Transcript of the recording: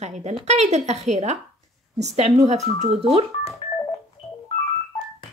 القاعدة الأخيرة نستعملوها في الجذور.